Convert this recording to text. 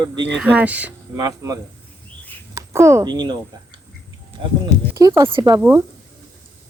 ডিঙি। হাঁস। মাছ মারে। কো? ডিঙি নৌকা এখন। কি করছে বাবু?